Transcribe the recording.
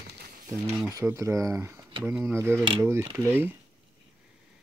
Tenemos otra, bueno, una DW Display.